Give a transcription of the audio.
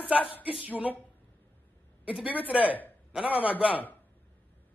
Saa issue no nti biribi te dɛ Nana Ama McBrown.